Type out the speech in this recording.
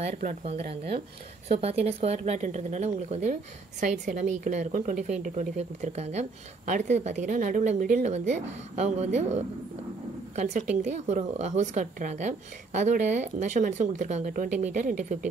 Square plot வாங்குறாங்க. So பார்த்தீங்கன்னா square பிளாட்ன்றதுனால உங்களுக்கு வந்து சைட்ஸ் எல்லாமே ஈக்குவலாக இருக்கும். 25 into 25 கொடுத்துருக்காங்க. அடுத்தது பார்த்தீங்கன்னா நடுவில் மிடில் வந்து அவங்க வந்து கன்ஸ்ட்ரக்டிங் தி ஒரு ஹவுஸ் கட்டுறாங்க. அதோட மெஷர்மெண்ட்ஸும் கொடுத்துருக்காங்க, 20 metre into 50.